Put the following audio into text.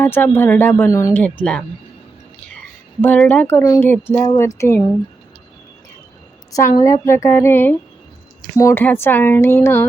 भरडा बनवून घेतला. भरडा करून घेतल्यावरती चांगल्या प्रकारे मोठ्या चाळणीनं.